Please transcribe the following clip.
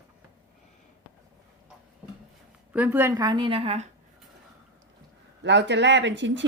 เพื่อนๆคะนี่นะคะ เราจะแล่เป็นชิ้น